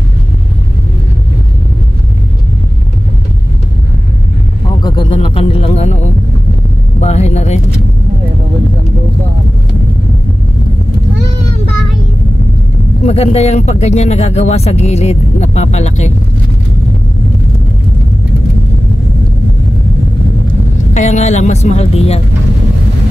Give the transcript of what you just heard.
Oh, gaganda ng kanilang ano, oh, bahay na rin. Ay, Roel Sandoval. Ano yung bahay? Maganda yung pag ganyan nagagawa sa gilid, napapalaki. Kaya nga lang, mas mahal diyan.